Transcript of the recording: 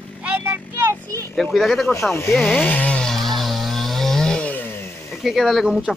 En el pie, sí. Ten cuidado que te corta un pie, ¿eh? Es que hay que darle con mucha